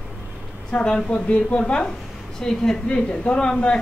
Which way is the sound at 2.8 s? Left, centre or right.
Left.